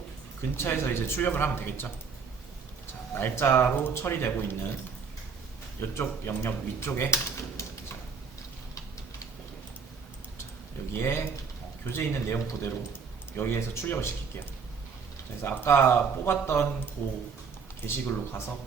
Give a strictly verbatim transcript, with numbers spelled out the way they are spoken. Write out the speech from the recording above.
근처에서 이제 출력을 하면 되겠죠. 자, 날짜로 처리되고 있는 이쪽 영역 위쪽에 자, 자, 여기에 어, 교재에 있는 내용 그대로 여기에서 출력을 시킬게요. 그래서 아까 뽑았던 그 게시글로 가서.